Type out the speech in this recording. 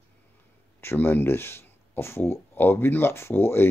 Tremendous. I thought, I've been about 14.